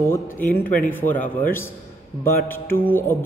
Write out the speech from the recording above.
Both in 24 hours, but to